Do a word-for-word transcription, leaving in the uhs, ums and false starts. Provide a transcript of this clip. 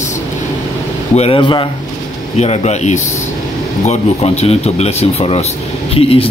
Wherever Yar'Adua is, God will continue to bless him for us. He is.